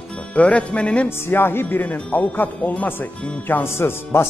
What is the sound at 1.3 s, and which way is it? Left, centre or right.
Speech, left.